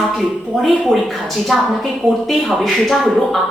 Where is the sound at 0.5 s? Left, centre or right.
Centre.